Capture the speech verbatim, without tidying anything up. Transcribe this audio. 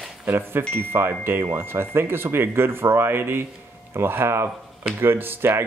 and a fifty-five day one. So I think this will be a good variety and we'll have a good stag.